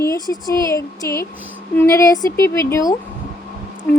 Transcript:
নিয়ে এসেছি একটি রেসিপি ভিডিও।